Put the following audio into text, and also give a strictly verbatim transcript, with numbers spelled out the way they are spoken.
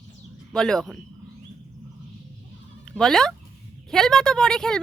বলো এখন, বলো। খেলবা তো পরে খেলবা।